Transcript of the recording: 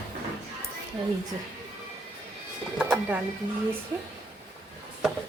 এই যে ডাল ভিজিয়েছি।